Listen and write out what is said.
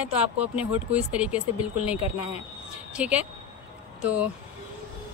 तो आपको अपने होठ को इस तरीके से बिल्कुल नहीं करना है, ठीक है। तो।